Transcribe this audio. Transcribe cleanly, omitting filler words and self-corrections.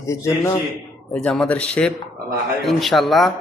এর জন্য এই যে আমাদের শেফ, ইনশাল্লাহ।